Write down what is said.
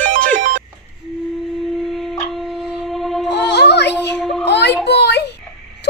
اوی اوی بوی.